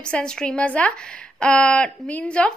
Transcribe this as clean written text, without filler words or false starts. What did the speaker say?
And streamers are means of